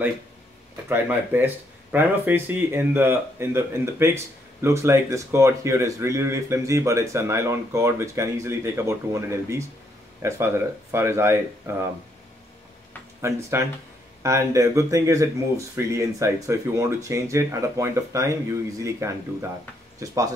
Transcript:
Like, I tried my best. Prima facie in the pics looks like this cord here is really, really flimsy, but it's a nylon cord which can easily take about 200 lbs as far as I understand. And good thing is it moves freely inside, so if you want to change it at a point of time, you easily can do that. Just pass